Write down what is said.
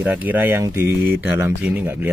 Kira-kira yang di dalam sini nggak kelihatan.